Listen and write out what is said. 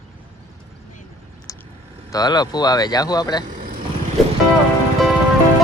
તો હલો ફૂ આવે જાહું આપણે.